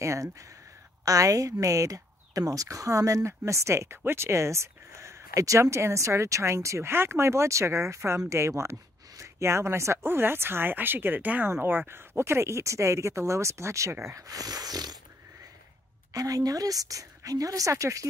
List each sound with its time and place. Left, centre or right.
0.0 s speech: right
1.0 s speech: right
14.0 s speech: right
16.1 s a woman's voice: right